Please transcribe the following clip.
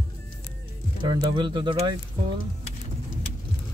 Turn the wheel to the right, full.